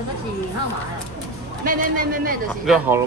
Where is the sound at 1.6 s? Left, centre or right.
Right.